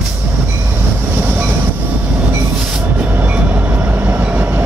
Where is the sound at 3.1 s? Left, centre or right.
Right.